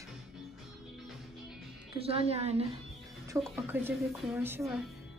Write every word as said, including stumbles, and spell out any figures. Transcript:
Güzel yani. Çok akıcı bir kumaşı var.